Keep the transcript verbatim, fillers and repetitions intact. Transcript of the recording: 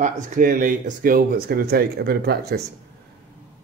That is clearly a skill that's going to take a bit of practice.